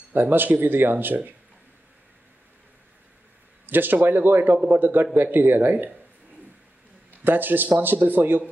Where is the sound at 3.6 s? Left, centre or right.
Right.